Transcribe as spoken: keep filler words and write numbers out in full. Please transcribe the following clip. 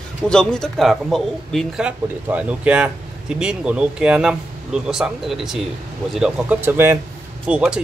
Cũng giống như tất cả các mẫu pin khác của điện thoại Nokia thì pin của Nokia năm luôn có sẵn tại cái địa chỉ của di động cao cấp chấm vn. Phụ quá trình.